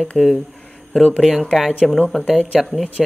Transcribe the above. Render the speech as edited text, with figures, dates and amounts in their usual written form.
គឺរូបរាងកាយជាមនុស្ស ប៉ុន្តែចិត្តនេះជា